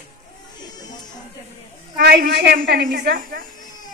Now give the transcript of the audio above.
काय विषयम టనే మిజ.